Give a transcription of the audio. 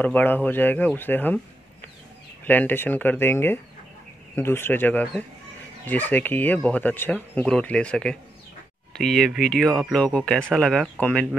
और बड़ा हो जाएगा उसे हम प्लांटेशन कर देंगे दूसरे जगह पे, जिससे कि ये बहुत अच्छा ग्रोथ ले सके। तो ये वीडियो आप लोगों को कैसा लगा कमेंट में।